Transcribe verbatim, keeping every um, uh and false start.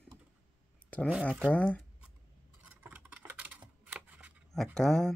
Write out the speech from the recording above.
¿Sale? Acá, acá.